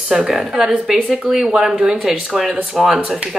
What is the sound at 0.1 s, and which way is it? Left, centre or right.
Speech, centre.